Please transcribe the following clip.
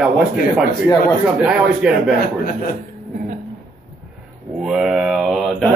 Western country. Yeah, Western. I always get it backwards. Well,